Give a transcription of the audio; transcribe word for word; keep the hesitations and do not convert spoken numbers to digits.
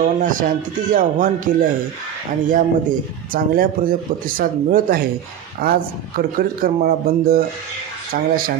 सर्वांना शांततेचे आव्हान केले आहे आणि यामध्ये चांगल्या प्रज प्रतिसाद मिळत आहे. आज कडकडीत करमाळा बंद चांगल्या शांत.